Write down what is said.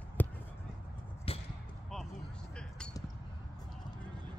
Oh, shit.